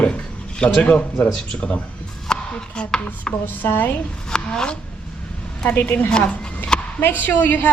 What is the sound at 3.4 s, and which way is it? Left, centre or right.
Speech, left.